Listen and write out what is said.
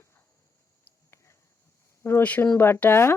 রসুন বাটা।